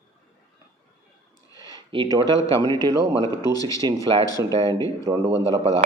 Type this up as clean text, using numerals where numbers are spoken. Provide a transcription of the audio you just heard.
ఈ టోటల్ కమ్యూనిటీలో మనకు 216 ఫ్లాట్స్ ఉంటాయండి. 216.